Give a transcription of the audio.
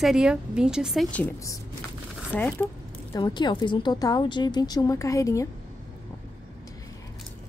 Seria 20 centímetros, certo? Então, aqui, ó, eu fiz um total de 21 carreirinha.